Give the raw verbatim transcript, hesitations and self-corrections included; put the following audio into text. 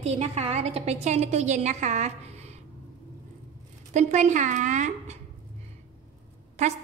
ทีนะคะเราจะไปแช่ในตู้เย็นนะคะ เพื่อนๆหา พลาส